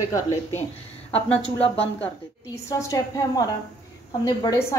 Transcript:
कर लेते हैं, अपना चूल्हा बंद कर देते हैं। तीसरा स्टेप है हमारा, हमने बड़े साइज।